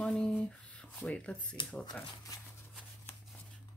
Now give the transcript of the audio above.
20, wait, let's see, hold on.